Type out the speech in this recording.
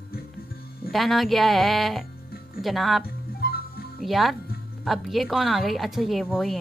Done हो गया है जनाब। यार अब ये कौन आ गई? अच्छा ये वही है।